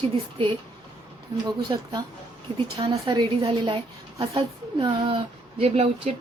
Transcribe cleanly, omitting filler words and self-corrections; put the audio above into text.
दिसते. तुम्ही बघू शकता किती छान असा रेडी झालेला आहे. असाच जे ब्लाऊजचे.